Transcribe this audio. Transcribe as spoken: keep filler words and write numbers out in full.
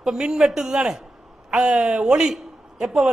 இப்ப மின் வெட்டுது தானே, ஒளி எப்ப?